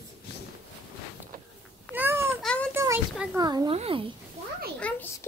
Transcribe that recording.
No, I want the lights back on. Why? Why? I'm scared.